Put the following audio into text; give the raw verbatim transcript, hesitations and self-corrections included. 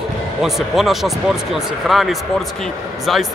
On se ponaša sportski, on se hrani sportski, zaista.